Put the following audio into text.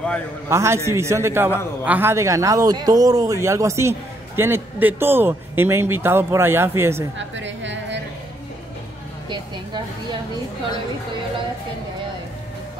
Ajá, exhibición de caballos, ajá, de ganado, toro y algo así. Tiene de todo. Y me ha invitado por allá, fíjese. Ah, pero es que tenga días, solo he visto yo la de aquel de allá de.